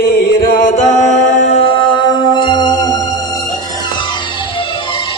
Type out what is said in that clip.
Radha.